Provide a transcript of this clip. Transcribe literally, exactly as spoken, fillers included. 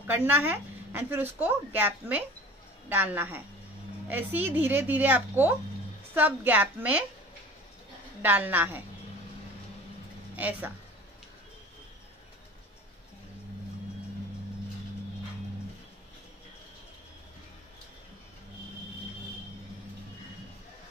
पकड़ना है एंड फिर उसको गैप में डालना है। ऐसी ही धीरे धीरे आपको सब गैप में डालना है ऐसा।